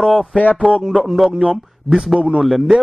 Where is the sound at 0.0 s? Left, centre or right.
Centre.